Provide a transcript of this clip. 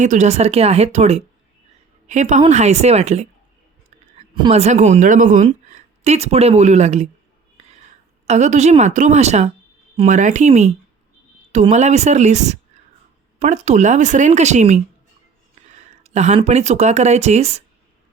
तुझ्यासारखे आहेत थोडे. हे पाहून हायसे वाटले. माझा गोंधळ बघून तीच पुढे बोलू लागली. अगं, तुझी मातृभाषा मराठी मी. तू मला विसरलीस, पण तुला विसरेन कशी मी? लहानपणी चुका करायचीस.